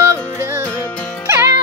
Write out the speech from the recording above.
Up.